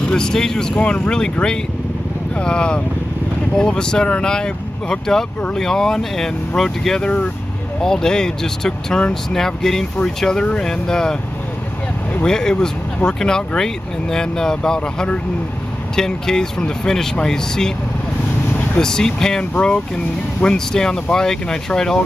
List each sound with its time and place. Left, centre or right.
0.0 s speech: centre
7.0 s speech: centre
12.3 s speech: centre
18.8 s speech: centre
20.4 s speech: centre